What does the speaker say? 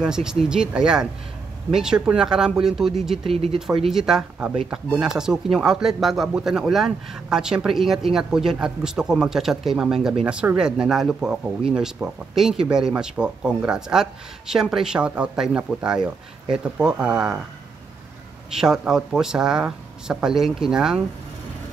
6 digit. Ayan. Make sure po na nakarambol yung 2 digit, 3 digit, 4 digit ha. Abay, takbo na sa suki yung outlet bago abutan ng ulan. At syempre, ingat-ingat po dyan. At gusto ko magchat-chat kay mamayang gabi na Sir Red, nanalo po ako, winners po ako. Thank you very much po. Congrats. At syempre, shout out time na po tayo. Ito po, shout out po sa palengke ng